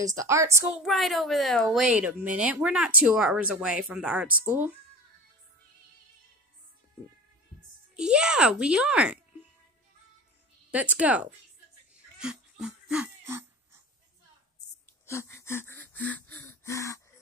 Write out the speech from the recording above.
There's the art school right over there. Wait a minute. We're not 2 hours away from the art school. Yeah, we aren't. Let's go.